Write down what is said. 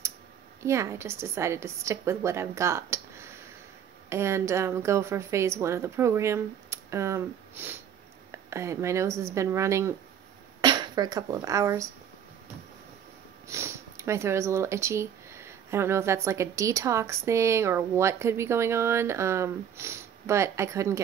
Yeah, I just decided to stick with what I've got and go for phase one of the program. My nose has been running for a couple of hours. My throat is a little itchy. I don't know if that's like a detox thing or what could be going on, but I couldn't get